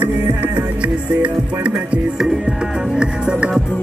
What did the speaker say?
Chezea, bwana chezea, sababu.